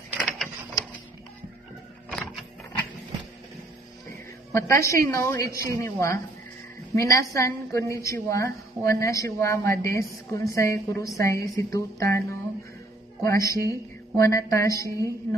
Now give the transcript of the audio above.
Watashi no ichi ni wa. Minasan konnichiwa, wanashi wa ma desu kunsai kurusai situta no kwashi, wanatashi no.